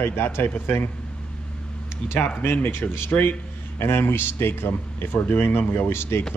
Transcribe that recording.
That type of thing. You tap them in, make sure they're straight, and then we stake them. If we're doing them, we always stake them.